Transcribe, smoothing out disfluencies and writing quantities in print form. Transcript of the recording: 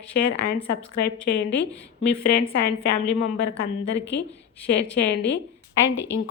Share and subscribe చేయండి. మీ friends and family మెంబర్కి అందరికీ share చేయండి. అండ్ ఇంకో.